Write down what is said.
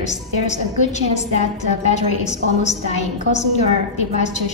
There's a good chance that the battery is almost dying, causing your device to